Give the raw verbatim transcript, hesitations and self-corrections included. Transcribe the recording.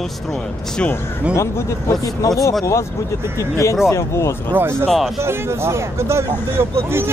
Устроит. Все. Ну, Он будет платить налог, вот смотри. У вас будет идти пенсия, Не, прав- возраст, правильно. Стаж. Коли він буде його платити?